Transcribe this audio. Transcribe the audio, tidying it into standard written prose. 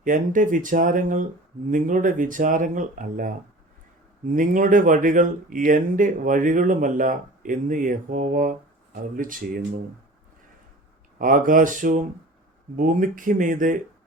എന്റെ വിചാരങ്ങൾ നിങ്ങളുടെ വിചാരങ്ങൾ അല്ല, നിങ്ങളുടെ വഴികൾ എന്റെ വഴികളുമല്ല എന്ന് യഹോവ അരുളിച്ചെയ്യുന്നു. ആകാശവും ഭൂമിക്ക് മീതെ.